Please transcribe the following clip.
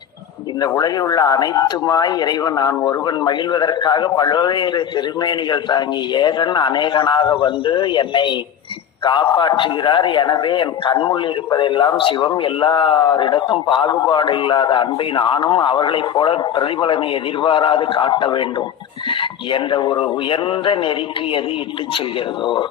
இந்த உலகில் உள்ள அனைத்துமாய் இறைவன் நான் ஒருவன் மகிழ்வதற்காக பல்வேறு திருமேனிகள் தாங்கி ஏகன் அநேகனாக வந்து என்னை காப்பாற்றுகிறார். எனவே என் கண்முள் இருப்பதெல்லாம் சிவம். எல்லாரிடத்தும் பாகுபாடு இல்லாத அன்பை நானும் அவர்களைப் போல பிரதிபலனை எதிர்பாராது காட்ட வேண்டும் என்ற ஒரு உயர்ந்த நெறிக்கு எது இட்டுச் செல்கிறதோ.